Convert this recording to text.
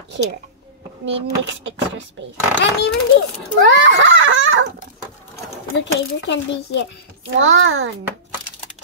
Here. Need makes extra space. And even these. Whoa! Okay, this can be here. One.